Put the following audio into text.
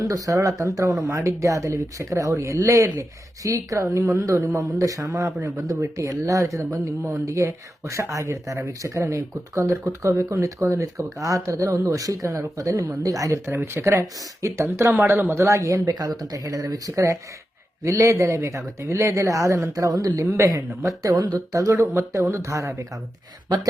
ಒಂದು ಸರಳ ತಂತ್ರವನ್ನು ಮಾಡಿದ್ದೇ ಆದಲ್ಲಿ ವೀಕ್ಷಕರೇ, ಅವರು ಎಲ್ಲೇ ಇರಲಿ ಶೀಘ್ರ ನಿಮ್ಮ ಮುಂದೆ ಕ್ಷಮಾಪಣೆ ಬಂದುಬಿಟ್ಟು ಎಲ್ಲ ರೀತಿಯಿಂದ ಬಂದು ನಿಮ್ಮೊಂದಿಗೆ ವಶ ಆಗಿರ್ತಾರೆ ವೀಕ್ಷಕರೇ. ನೀವು ಕುತ್ಕೊಂಡ್ರೆ ಕುತ್ಕೋಬೇಕು, ನಿಂತ್ಕೊಂಡ್ರೆ ನಿಂತ್ಕೋಬೇಕು, ಆ ಥರದಲ್ಲಿ ಒಂದು ವಶೀಕರಣ ರೂಪದಲ್ಲಿ ನಿಮ್ಮೊಂದಿಗೆ ಆಗಿರ್ತಾರೆ ವೀಕ್ಷಕರೇ. ಈ ತಂತ್ರ ಮಾಡಲು ಮೊದಲಾಗಿ ಏನು ಬೇಕಾಗುತ್ತೆ ಅಂತ ಹೇಳಿದ್ರೆ ವೀಕ್ಷಕರೇ, ವಿಳ್ಯದೆಲೆ ಬೇಕಾಗುತ್ತೆ. ವಿಳ್ಯದೆಲೆ ಆದ ನಂತರ ಒಂದು ಲಿಂಬೆಹಣ್ಣು, ಮತ್ತೆ ಒಂದು ತಗಡು, ಮತ್ತೆ ಒಂದು ದಾರ ಬೇಕಾಗುತ್ತೆ. ಮತ್ತೆ.